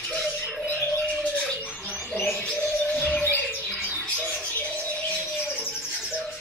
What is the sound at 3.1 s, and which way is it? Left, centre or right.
Bird, left.